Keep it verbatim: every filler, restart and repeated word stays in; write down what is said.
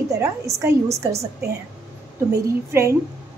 तरह इसका यूज़ कर सकते हैं। तो मेरी फ्रेंड।